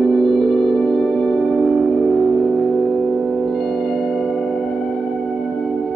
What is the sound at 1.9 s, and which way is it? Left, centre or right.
Music, centre.